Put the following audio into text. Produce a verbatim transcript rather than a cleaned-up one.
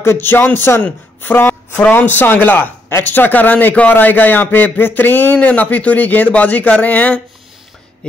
Johnson from from Sangla. Extra का run एक और आएगा यहाँ पे। बेहतरीन नपी तुली गेंदबाजी कर रहे हैं।